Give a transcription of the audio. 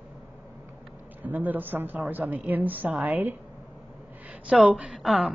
And the little sunflowers on the inside. So